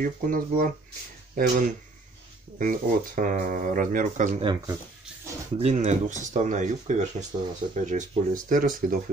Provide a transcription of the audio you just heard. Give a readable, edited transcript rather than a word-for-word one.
Юбка у нас была Evan от размер указан М. Длинная двухсоставная юбка, верхний слой у нас опять же из полиэстера, следов.